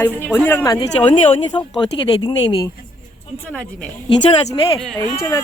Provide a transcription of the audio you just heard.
언니라고 하면 안 되지. 언니 성 어떻게 돼? 닉네임이? 인천 아지매. 인천 아지매? 네, 인천.